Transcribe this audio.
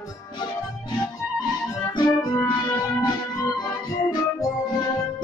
(no speech)